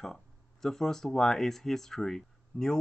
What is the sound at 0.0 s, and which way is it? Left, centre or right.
Speech, centre.